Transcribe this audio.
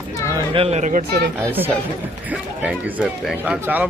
Sir, thank you sir, thank you. చాలా.